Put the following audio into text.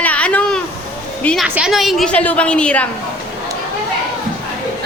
Anong, Bina kasi, ano ang English na lupang hinirang?